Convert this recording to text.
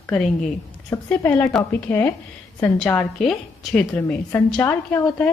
करेंगे। सबसे पहला टॉपिक है संचार के क्षेत्र में। संचार क्या होता है?